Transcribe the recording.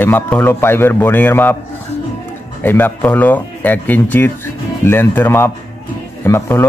এই মাপটা হলো পাইপের বোরিংয়ের মাপ। এই মাপটা হলো 1 ইঞ্চির লেন্থের মাপ। এই মাপটা হলো।